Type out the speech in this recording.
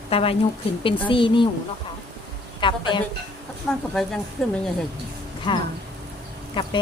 แต่ว่ายกขึ้นเป็น4 นิ้วเนาะค่ะกับแปล มันก็ไปจังขึ้นมันยังเห็น ค่ะ กับแปล